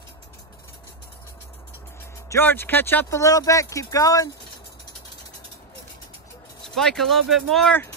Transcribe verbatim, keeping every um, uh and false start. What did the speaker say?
George, catch up a little bit. Keep going. Spike a little bit more.